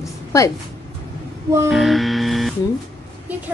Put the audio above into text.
Five. One. You can.